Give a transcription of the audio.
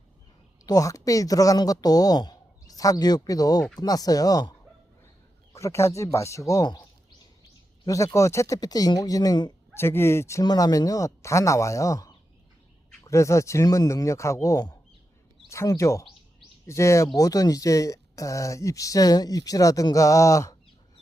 또 학비 들어가는 것도 사교육비도 끝났어요. 그렇게 하지 마시고 요새 그 챗GPT 인공지능 저기 질문하면요 다 나와요. 그래서 질문 능력하고 창조, 이제 모든 이제 입시라든가.